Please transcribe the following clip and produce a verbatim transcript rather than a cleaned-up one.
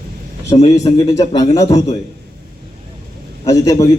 श्रमजीवी संघटनेच्या प्रांगणात होतोय. आज इथे बघितलं.